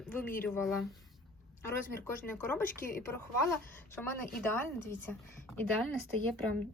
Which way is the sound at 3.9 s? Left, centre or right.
Centre.